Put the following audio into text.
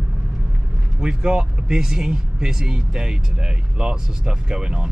We've got a busy, busy day today. Lots of stuff going on.